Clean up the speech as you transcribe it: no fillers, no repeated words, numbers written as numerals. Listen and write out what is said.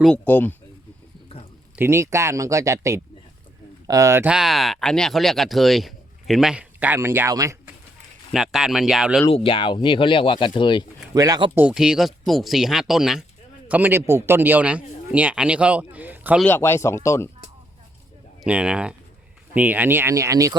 ลูกกลม ทีนี้ก้านมันก็จะติด ถ้าอันเนี้ยเขาเรียกกระเทย เห็นไหมก้านมันยาวไหม นะก้านมันยาวแล้วลูกยาว นี่เขาเรียกว่ากระเทย เวลาเขาปลูกทีก็ปลูก4-5ต้นนะเขาไม่ได้ปลูกต้นเดียวนะเนี่ย อันนี้เขาเลือกไว้สองต้น เนี่ยนะฮะ นี่อันนี้เขา